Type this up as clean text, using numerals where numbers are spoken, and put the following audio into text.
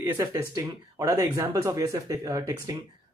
ASF testing, what are the examples of ASF testing,